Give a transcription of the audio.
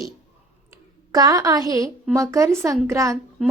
का आहे मकर संक्रांत?